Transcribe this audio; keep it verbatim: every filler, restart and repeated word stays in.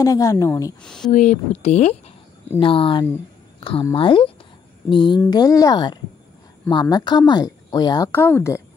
දැනගන්න ඕනි. දුවේ පුතේ, නාන් කමල්, නීංගල් යාර්. මම කමල්. ඔයා කවුද?